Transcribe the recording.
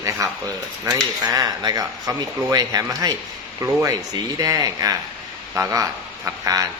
นะครับเปิดนี่แล้วก็เขามีกลวยแถมมาให้กลวยสีแดง เราก็ทำการ